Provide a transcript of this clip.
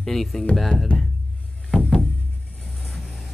anything bad.